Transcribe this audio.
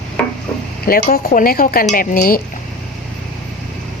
แล้วก็คนให้เข้ากันแบบนี้